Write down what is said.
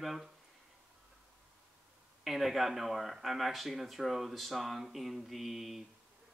About And I Got Nowhere. I'm actually going to throw the song in the